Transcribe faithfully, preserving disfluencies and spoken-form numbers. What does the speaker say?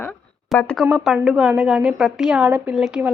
బతుకమ్మ పండుగ అనగానే ప్రతి ఆడపిల్లకి వాళ్ళ.